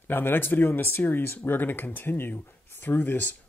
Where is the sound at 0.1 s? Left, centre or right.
Left.